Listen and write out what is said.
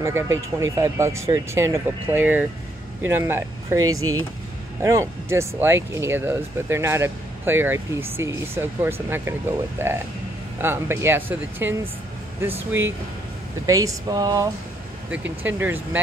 I'm not gonna pay 25 bucks for a tin of a player. You know, I'm not crazy. I don't dislike any of those, but they're not a player I PC, so of course I'm not gonna go with that. But yeah, so the tins this week, the baseball, the Contenders.